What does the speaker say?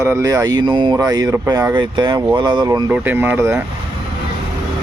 ಅಲ್ಲಿ 505 ರೂಪಾಯಿ ಆಗೈತೆ. ಓಲಾದಲ್ಲಿ ಒಂದು ಡ್ಯೂಟಿ ಮಾಡಿದೆ.